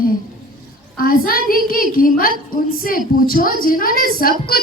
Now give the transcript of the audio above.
आजादी की कीमत उनसे पूछो जिन्होंने सब कुछ।